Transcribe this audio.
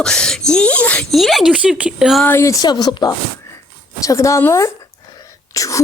260. 야, 이거 진짜 무섭다. 자, 그 다음은.